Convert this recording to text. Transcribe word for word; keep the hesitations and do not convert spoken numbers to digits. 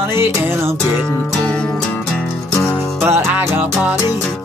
And I'm getting old, but I got body.